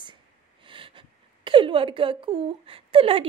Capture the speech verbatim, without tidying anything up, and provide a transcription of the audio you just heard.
Keluargaku telah